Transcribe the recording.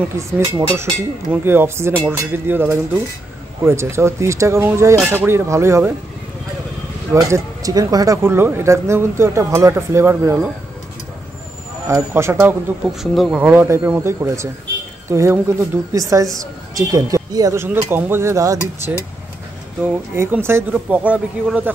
কিশমিশ, মটরশুঁটি, এমনকি অফ সিজনে মটরশুঁটি দিয়েও দাদা কিন্তু করেছে। তো 30 টাকা অনুযায়ী আশা করি এটা ভালোই হবে। এবার যে চিকেন কষাটা খুললো, এটা কিন্তু একটা ভালো একটা ফ্লেভার বেরোলো, আর কষাটাও কিন্তু খুব সুন্দর ঘরোয়া টাইপের মতোই করেছে। তো এরকম কিন্তু 2 piece size chicken দিয়ে এত সুন্দর কম্বো যে দাদা দিচ্ছে, তো এরকম সাইজ দুটো পকোড়া বিক্রি করলে তো।